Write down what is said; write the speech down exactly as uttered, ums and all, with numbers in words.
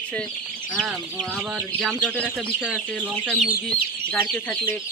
হ্যাঁ, আবার যানজটের একটা বিষয় আছে, লং টাইম মুরগি গাড়িতে থাকলে।